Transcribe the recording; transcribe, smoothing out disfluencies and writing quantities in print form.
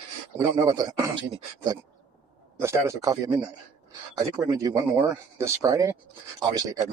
We don't know about the excuse me, the status of Coffee at Midnight. I think we're going to do one more this Friday, obviously at